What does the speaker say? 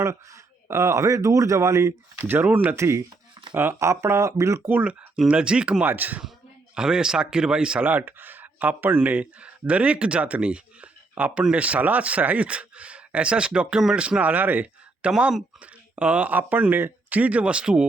પણ હવે દૂર જવાની જરૂર નથી. આપણા બિલકુલ નજીકમાં જ હવે શાકિરભાઈ સલાટ આપણને દરેક જાતની આપણને સલાહ સહિત એસએસ ડોક્યુમેન્ટ્સના આધારે તમામ આપણને ચીજ વસ્તુઓ.